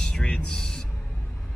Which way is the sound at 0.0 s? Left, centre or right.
Centre.